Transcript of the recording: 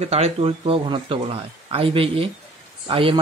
তারের তড়িৎ প্রবাহ ঘনত্ব বলা হয়। I by A, I এর।